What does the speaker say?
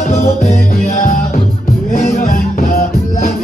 Botella, ella en la playa.